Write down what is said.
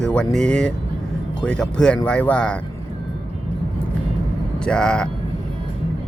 คือวันนี้ คุยกับเพื่อนไว้ว่า จะ